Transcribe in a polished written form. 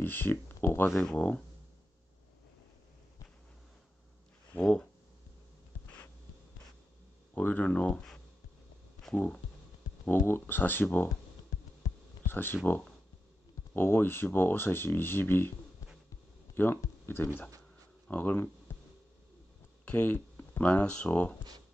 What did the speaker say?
25가 되고 5, 5 1은 5, 9, 5, 9, 45, 45, 5, 9, 25, 5, 40, 22, 0이 됩니다. 그럼 K-5.